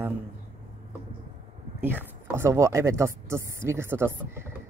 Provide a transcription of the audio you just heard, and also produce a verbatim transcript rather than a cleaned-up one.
Ähm, ich, also wo eben das, das wirklich so das.